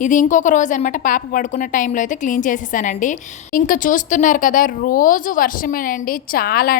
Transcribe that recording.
ఇది ఇంకొక రోజు అనమాట. పాప పడుకున్న టైంలో అయితే క్లీన్ చేసేసానండి. ఇంకా చూస్తున్నారు కదా, రోజు వర్షమేనండి. చాలా.